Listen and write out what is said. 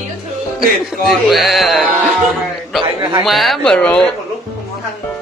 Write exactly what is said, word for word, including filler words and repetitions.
Đậu má bro.